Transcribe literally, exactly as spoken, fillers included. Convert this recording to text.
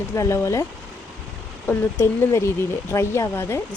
നല്ലപോലെ ഒന്ന് തെന്നുന്ന രീതിയിൽ, ഡ്രൈ ആവാതെ.